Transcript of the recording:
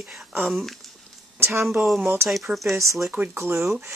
Tombow multi-purpose liquid glue.